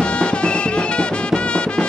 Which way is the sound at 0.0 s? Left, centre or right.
Left.